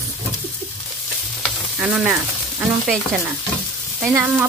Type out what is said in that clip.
Ano na? Anong petsa na? Kaya na mga.